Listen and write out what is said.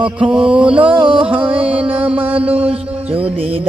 কখনো হয় না মানুষ যদি।